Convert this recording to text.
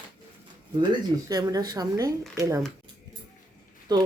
বুঝতে পেরেছিস? ক্যামেরার সামনে এলাম। তো।